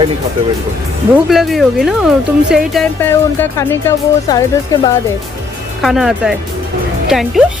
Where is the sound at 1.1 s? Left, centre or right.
Centre.